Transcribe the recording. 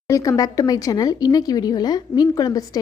Welcome back to my channel. இன்றைக்கி வீடியோவில் மீன் குழம்பு.